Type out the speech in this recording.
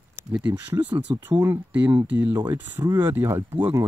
Mit dem Schlüssel zu tun, den die Leute früher, die halt Burgen